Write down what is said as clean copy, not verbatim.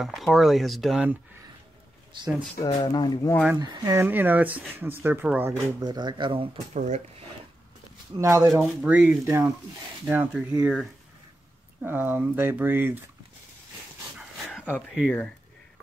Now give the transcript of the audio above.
Harley has done since 91, and you know, it's their prerogative, but I don't prefer it. Now they don't breathe down through here. They breathe up here.